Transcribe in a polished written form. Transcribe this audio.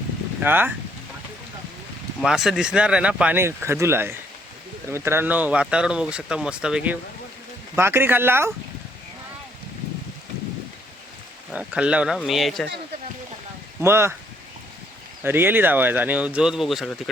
हा मासं दिसणार नाही ना, पाणी खदूल आहे. तर मित्रांनो, वातावरण बघू शकता मस्तपैकी. भाकरी खाल्ला हो? हा, खाल्ला हो ना मी यायच्या मग रिअली दावायचं. आणि जोत बघू शकता तिकडे.